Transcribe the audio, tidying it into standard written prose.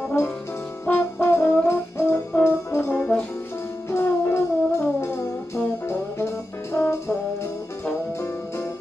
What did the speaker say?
(no speech)